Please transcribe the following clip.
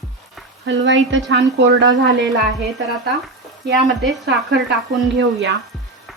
हलवा इथं छान कोरडा झालेला आहे. तर आता यामध्ये साखर टाकून घेऊया.